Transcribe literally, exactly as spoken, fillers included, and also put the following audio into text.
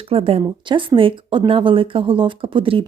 Кладемо часник, одна велика головка подрібнена.